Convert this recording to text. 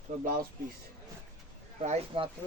তো blouse piece price মাত্র।